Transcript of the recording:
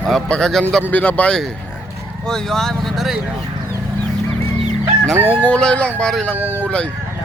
Napakagandang binabay. Uy, yung akin maganda rin. Nangungulay lang pare, nangungulay.